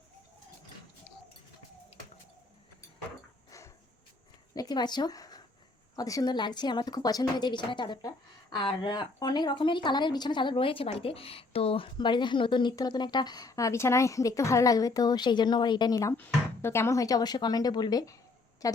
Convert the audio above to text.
দেখতে পাচ্ছ কত সুন্দর লাগছে, আমার তো খুব পছন্দ হয়েছে বিছানার চাদরটা। আর অনেক রকমেরই কালারের বিছানা চাদর রয়েছে বাড়িতে, তো বাড়িতে নতুন নিত্য নতুন একটা বিছানায় দেখতে ভালো লাগবে, তো সেই জন্য আবার এটা নিলাম। তো কেমন হয়েছে অবশ্যই কমেন্টে বলবে।